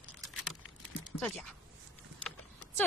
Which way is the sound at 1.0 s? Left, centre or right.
Centre.